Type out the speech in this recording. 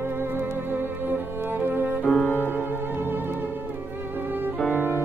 (no speech)